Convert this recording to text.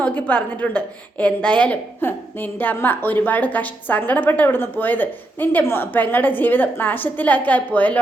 നോക്കി പറഞ്ഞിട്ടുണ്ട്. എന്തായാലും നിന്റെ അമ്മ ഒരുപാട് സങ്കടപ്പെട്ട ഇവിടുന്ന് പോയത്. നിന്റെ പെങ്ങളുടെ ജീവിതം നാശത്തിലാക്കായി പോയല്ലോ.